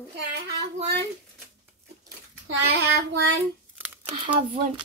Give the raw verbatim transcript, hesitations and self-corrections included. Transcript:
Can I have one? Can I have one? I have one.